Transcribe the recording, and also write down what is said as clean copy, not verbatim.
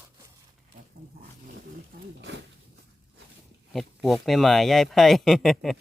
เห็ดปวกแม่หมายยายไพ่